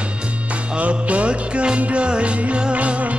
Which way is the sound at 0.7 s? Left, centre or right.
Right.